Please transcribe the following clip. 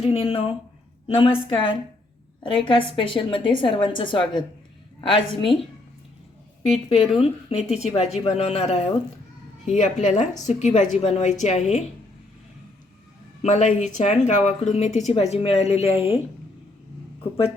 मैत्रिणींनो नमस्कार. रेखा स्पेशलमध्ये सर्वांचं स्वागत. आज मी पीठ पेरून मेथीची भाजी बनवणार आहोत. ही आपल्याला सुकी भाजी बनवायची आहे. मला ही छान गावाकडून मेथीची भाजी मिळालेली आहे. खूपच.